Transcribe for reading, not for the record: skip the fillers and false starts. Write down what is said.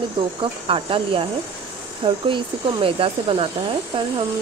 2 cup आटा लिया है। हर कोई इसी को मैदा से बनाता है, पर हम।